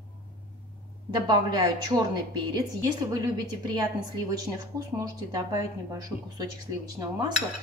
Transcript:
Добавляю черный перец. Если вы любите приятный сливочный вкус, можете добавить небольшой кусочек сливочного масла.